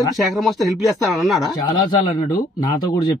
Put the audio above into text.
Shekhar master help చేస్తానని అన్నాడా? చాలా సార్లు అన్నాడు, నాతో కూడా.